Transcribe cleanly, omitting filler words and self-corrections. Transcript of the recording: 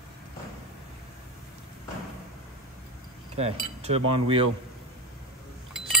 Okay, turbine wheel.